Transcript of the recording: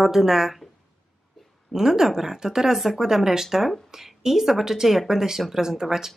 Godne. No dobra, to teraz zakładam resztę i zobaczycie, jak będę się prezentować.